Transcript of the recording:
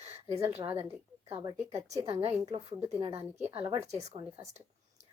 Result రాదండి. కాబట్టి ఖచ్చితంగా ఇంట్లో ఫుడ్ తినడానికి అలవాటు చేసుకోండి ఫస్ట్.